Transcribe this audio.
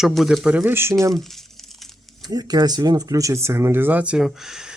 Якщо буде перевищення якесь, він включить сигналізацію.